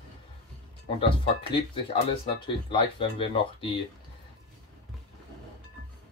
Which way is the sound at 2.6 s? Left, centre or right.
Centre.